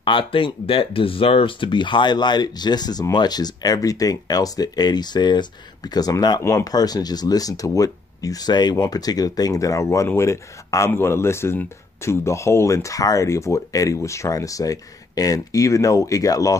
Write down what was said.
I think that deserves to be highlighted just as much as everything else that Eddie says, because I'm not one person just listen to what you say, one particular thing, and then I run with it. I'm going to listen to the whole entirety of what Eddie was trying to say. And even though it got lost